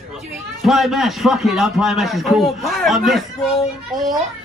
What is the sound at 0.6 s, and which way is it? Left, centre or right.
A man's voice, centre.